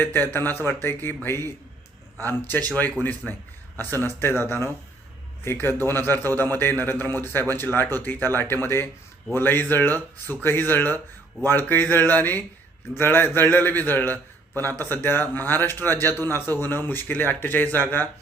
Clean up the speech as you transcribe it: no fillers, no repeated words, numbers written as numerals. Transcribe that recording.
त्यांना असं वाटतंय की भाई आमच्याशिवाय कोणीच नाही. असं नसतंय दादानो. एक 2014मध्ये नरेंद्र मोदी साहेबांची लाट होती. त्या लाटेमध्ये ओलंही जळलं, सुकंही जळलं, वाळकंही जळलं आणि जळलेलं बी जळलं. पण आता सध्या महाराष्ट्र राज्यातून असं होणं मुश्किल आहे. 48 जागा.